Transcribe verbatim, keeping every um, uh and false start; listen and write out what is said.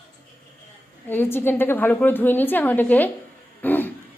এই চিকেনটাকে ভালো করে ধুয়ে নিয়েছি, এখন এটাকে।